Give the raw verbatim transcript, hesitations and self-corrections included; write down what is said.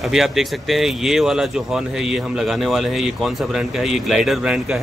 अभी आप देख सकते हैं ये वाला जो हॉर्न है ये हम लगाने वाले हैं। ये कौन सा ब्रांड का है? ये ग्लाइडर ब्रांड का है।